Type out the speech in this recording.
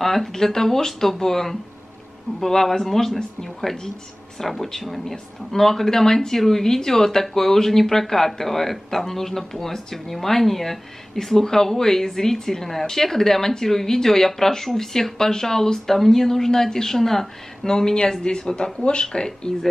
А для того, чтобы была возможность не уходить с рабочего места. Ну а когда монтирую видео, такое уже не прокатывает. Там нужно полностью внимание, и слуховое, и зрительное. Вообще, когда я монтирую видео, я прошу всех, пожалуйста, мне нужна тишина. Но у меня здесь вот окошко, и за